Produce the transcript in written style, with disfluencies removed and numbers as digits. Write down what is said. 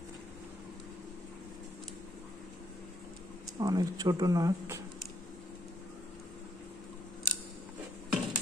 অনেক ছোট নাট।